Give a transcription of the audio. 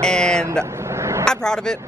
And I'm proud of it.